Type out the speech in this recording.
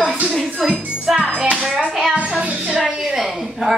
Seriously. Stop, Amber. Okay, I'll tell some shit on you then. All